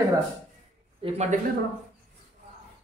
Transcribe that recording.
देख रहा, एक बार देख ले थोड़ा।